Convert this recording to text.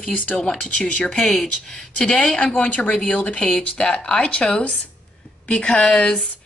If you still want to choose your page. Today I'm going to reveal the page that I chose because